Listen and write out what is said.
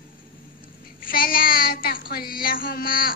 فلا تقل لهما.